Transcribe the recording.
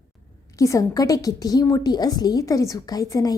की संकटे कितीही मोठी असली तरी झुकायचं नाही.